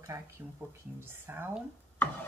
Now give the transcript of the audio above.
Colocar aqui um pouquinho de sal.